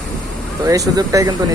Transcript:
তো এই সুযোগটাই কিন্তু।